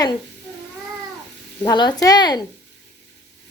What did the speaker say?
ভালো আছেন?